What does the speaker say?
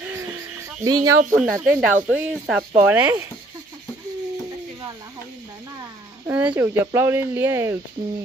Đi nhau puag nram tej nraum twb xav pom ne. Tab sis kuv cov plaub liab liab kuv tsis nyiam.